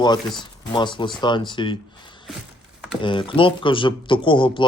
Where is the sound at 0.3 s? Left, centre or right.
Centre.